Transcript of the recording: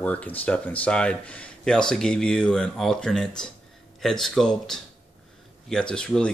Work and stuff inside. They also gave you an alternate head sculpt. You got this really